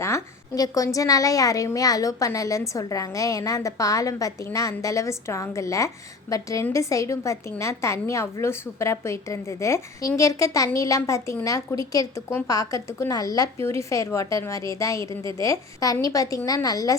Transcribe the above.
தான். இங்கே கொஞ்ச நாளாக யாரையுமே அலோவ் பண்ணலைன்னு சொல்கிறாங்க. ஏன்னா அந்த பாலம் பார்த்திங்கன்னா அந்தளவு ஸ்ட்ராங் இல்லை. பட் ரெண்டு சைடும் பார்த்திங்கன்னா தண்ணி அவ்வளோ சூப்பராக போயிட்டு இருந்தது. இங்கே இருக்க தண்ணிலாம் பார்த்திங்கன்னா குடிக்கிறதுக்கும் பார்க்கறதுக்கும் நல்லா ப்யூரிஃபையர் வாட்டர் மாதிரியே தான் இருந்தது. தண்ணி பார்த்திங்கன்னா நல்லா